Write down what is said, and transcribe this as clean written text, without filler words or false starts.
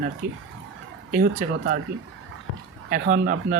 আর কি। এই হচ্ছে কথা আর কি। এখন আপনার।